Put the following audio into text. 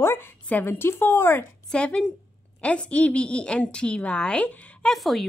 74. 7 S-E-V-E-N-T-Y-F-O-U-R.